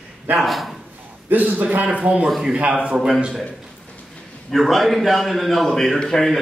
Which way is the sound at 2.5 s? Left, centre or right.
Right.